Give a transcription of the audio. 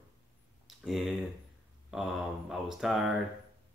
And I was tired.